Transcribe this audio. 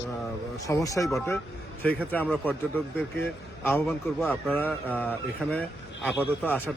সমস্যাই বটে। সেই ক্ষেত্রে আমরা পর্যটকদেরকে আহ্বান করব, আপনারা এখানে আপাতত আসাটা।